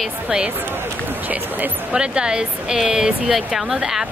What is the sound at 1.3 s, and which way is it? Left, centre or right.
Speech, right.